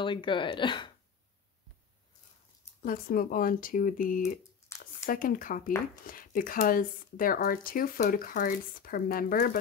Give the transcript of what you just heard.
Really good. Let's move on to the second copy, because there are two photocards per member, but